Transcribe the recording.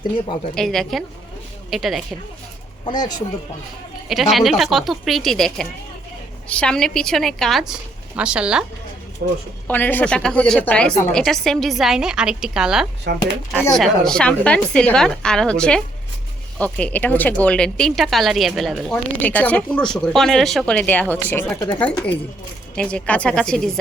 নিয়ে পাল্টা। এই দেখেন, এটা দেখেন, অনেক সুন্দর পাল। এটা হ্যান্ডেলটা কত প্রিটি দেখেন, সামনে পিছনে কাজ, মাশাআল্লাহ। 1500 টাকা হচ্ছে প্রাইস। এটা সেম ডিজাইনে আরেকটি কালার। আচ্ছা, শ্যাম্পেন সিলভার আর হচ্ছে ওকে, এটা হচ্ছে গোল্ডেন, তিনটা কালারই অ্যাভেলেবেল। ঠিক আছে, 1500 করে। 1500 করে দেয়া হচ্ছে। একটা দেখাই, এই যে এই যে কাছাকাছি ডিজাইন।